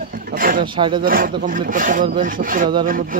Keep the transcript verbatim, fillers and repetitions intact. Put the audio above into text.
আপনারা ষাট হাজারের মধ্যে কমপ্লিট করতে পারবেন, সত্তর হাজারের মধ্যে।